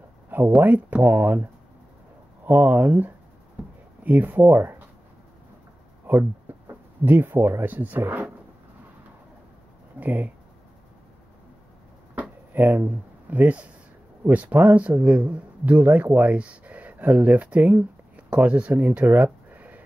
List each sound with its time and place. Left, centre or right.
0.6 s speech: right
3.6 s a sound: right
4.0 s speech: right
6.1 s speech: right
6.5 s a sound: right
7.1 s speech: right
9.9 s speech: right
12.2 s a sound: right
14.2 s speech: right